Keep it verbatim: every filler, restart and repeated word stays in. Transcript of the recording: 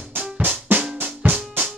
(no speech)